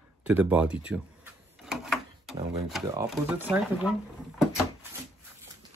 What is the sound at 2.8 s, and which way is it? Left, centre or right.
Speech, centre.